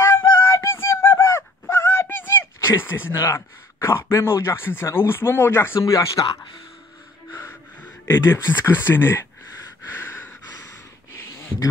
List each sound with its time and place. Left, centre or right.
0.0 s a sound: left
2.7 s speech: left
5.8 s speech: left
8.0 s speech: left
9.8 s breathing: left